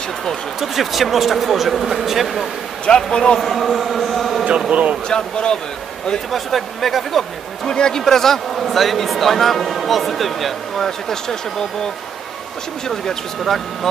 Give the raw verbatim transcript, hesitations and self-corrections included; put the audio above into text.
Się tworzy. Co tu się w ciemnościach tworzy? Bo to tak ciemno. Dziad Borowy. Dziad Borowy. Dziad Borowy. Ale ty masz tu tak mega wygodnie. Ogólnie jak impreza? Zajebista. Fajna? Pozytywnie. No ja się też cieszę, bo, bo to się musi rozwijać wszystko, tak? No.